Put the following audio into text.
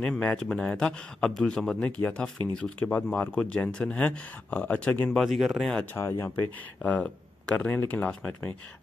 Match बनाया था, अब्दुल समद ने किया था फिनिश। उसके बाद मार्को जेंसन है, अच्छा गेंदबाजी कर रहे हैं, अच्छा यहाँ पे कर रहे हैं, लेकिन लास्ट मैच में।